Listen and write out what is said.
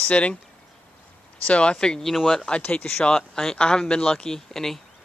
Sitting. So I figured, you know what, I'd take the shot. I haven't been lucky any.